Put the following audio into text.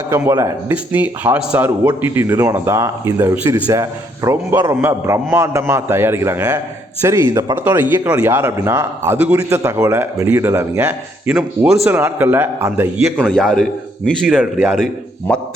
வழக்கம் போல் Disney Hotstar OTT நிறுவனம் தான் இந்த வெப்சீரிஸை ரொம்ப ரொம்ப பிரம்மாண்டமாக தயாரிக்கிறாங்க. சரி, இந்த படத்தோட இயக்குனர் யார் அப்படின்னா அது குறித்த தகவலை வெளியிடலாவீங்க. இன்னும் ஒரு சில நாட்களில் அந்த இயக்குனர் யார், மியூசிக் டைரக்டர் யார், மற்ற